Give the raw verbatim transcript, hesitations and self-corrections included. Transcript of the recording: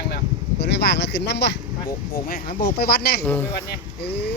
เปิดไว้ว่างแล้วขึ้นน้ำบ่ โบกโบกไหม อ่าโบกไปวัดแน่ ไปวันนี้ เออ